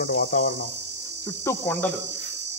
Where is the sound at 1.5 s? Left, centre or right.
Centre.